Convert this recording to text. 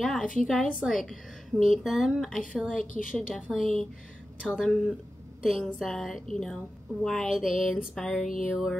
Yeah, if you guys like meet them, I feel like you should definitely tell them things that, you know, why they inspire you.